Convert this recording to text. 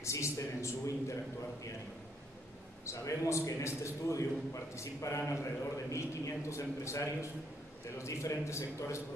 Existen en su interactuar diario. Sabemos que en este estudio participarán alrededor de 1.500 empresarios de los diferentes sectores.